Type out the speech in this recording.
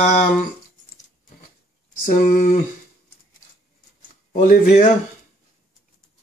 Some olive here.